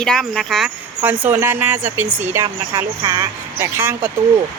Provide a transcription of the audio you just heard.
ดำนะคะ คอนโซลด้านหน้าจะเป็นสีดำนะคะ ลูกค้าแต่ข้างประตู